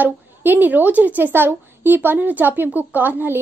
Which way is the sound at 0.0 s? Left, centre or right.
Right.